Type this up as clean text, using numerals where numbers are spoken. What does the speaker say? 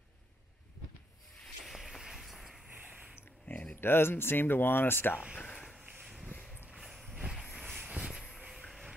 And it doesn't seem to want to stop.